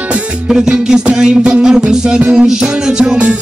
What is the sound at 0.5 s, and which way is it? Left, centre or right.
Music, centre.